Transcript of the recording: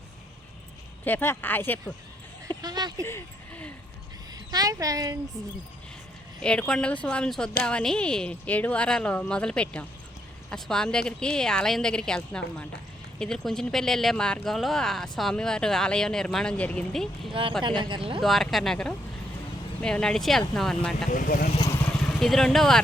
చెప్ప, హాయ్ చెప్పు. Hi friends. ఏడుకొండల స్వామిని చూద్దామని 7 వారాలు మొదలుపెట్టాం. ఆ స్వామి దగ్గరికి, ఆలయం దగ్గరికి వెళ్తున్నాం అనమాట. ఇది కుంచనపల్లి వెళ్ళే మార్గంలో ఆ స్వామివారి ఆలయం నిర్మాణం జరిగింది. ద్వారకా నగర్లో. ద్వారకా నగరం. మేము నడిచి వెళ్తున్నాం అనమాట. ఇది రెండో వారం.